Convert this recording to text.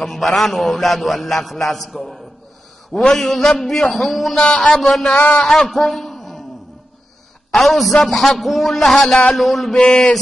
پیغمبرانو اولاد الله خلاص کو. ويذبحون ابناءکم، او ذبح کول حلالول به.